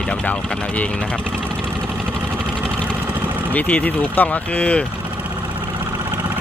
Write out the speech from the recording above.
เดาๆกันเอาเองนะครับ วิธีที่ถูกต้องก็คือ